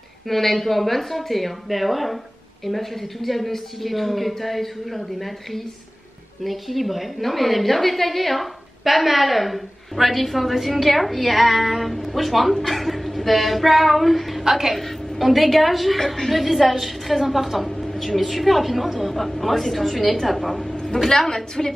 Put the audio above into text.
Mais on a une peau en bonne santé, hein. Ben ouais, hein. Et meuf, là, c'est tout le diagnostic et tout que t'as et tout, genre des matrices. On est équilibré. Non, mais elle est bien détaillée, hein. Pas mal. Ready for the skincare? Yeah. Which one? The brown. Ok, on dégage le visage, très important. Tu mets super rapidement, toi. Moi, c'est toute une étape, hein. Donc là, on a tous les